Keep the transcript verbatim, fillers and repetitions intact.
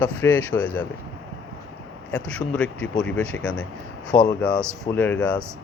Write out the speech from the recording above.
Fresh হয়ে যাবে। এত সুন্দর একটি পরিবেশ এখানে, ফল গাছ, ফুলের গাছ।